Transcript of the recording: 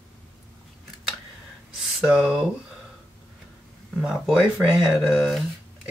So my boyfriend had a